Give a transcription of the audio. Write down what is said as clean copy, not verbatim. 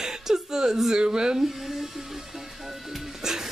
Just the zoom in.